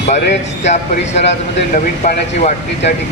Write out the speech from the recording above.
बरेच त्या परिसरामध्ये नवीन पाण्याची वाटणी त्या ठिकाणी.